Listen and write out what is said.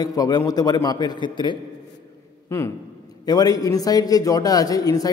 Problem হতে পারে মাপের ক্ষেত্রে। এবার এই ইনসাইড যে জটা আছে, ইনসাইড।